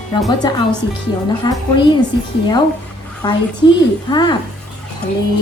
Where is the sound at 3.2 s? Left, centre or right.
Centre.